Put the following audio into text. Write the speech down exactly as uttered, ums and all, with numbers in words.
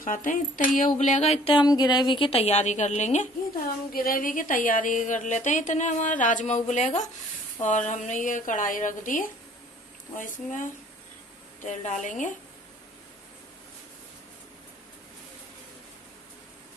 खाते हैं। इतना ये उबलेगा, इतने हम ग्रेवी की तैयारी कर लेंगे। तो हम ग्रेवी की तैयारी कर लेते हैं। इतने हमारा राजमा उबलेगा। और हमने ये कढ़ाई रख दी है और इसमें तेल डालेंगे।